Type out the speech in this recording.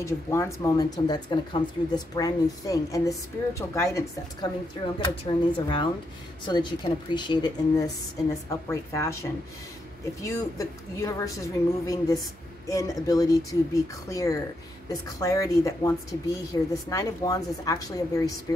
Of Wands momentum that's going to come through this brand new thing and the spiritual guidance that's coming through. I'm going to turn these around so that you can appreciate it in this upright fashion. If the universe is removing this inability to be clear, this clarity that wants to be here. This Nine of Wands is actually a very spiritual.